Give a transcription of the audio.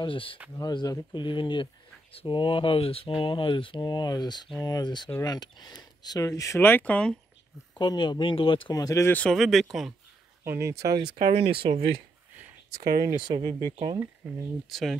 Houses, there are people living here. So one houses, one houses, one houses, one houses around. So if you like, come, call me or bring over to come and see. There's a survey beacon on it. It's carrying a survey. It's carrying a survey beacon. And